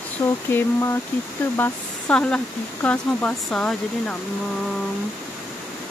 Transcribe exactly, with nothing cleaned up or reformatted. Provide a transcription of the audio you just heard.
So kemah kita basah lah, tikar semua basah. Jadi nak mem-